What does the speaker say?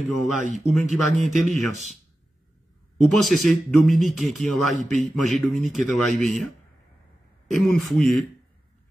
Envahi, ou même qui pas intelligence. Vous pensez c'est Dominicain qui envahit pays, manger Dominicain qui envahit pays, hein? Et moun fouillé.